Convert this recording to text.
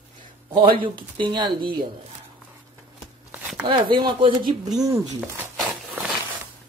Olha o que tem ali, galera. Galera, veio uma coisa de brinde.